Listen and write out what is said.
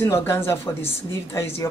Using organza for the sleeve, that is the